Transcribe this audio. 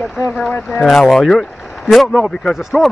It's over with now. Yeah, well, you don't know because the storm.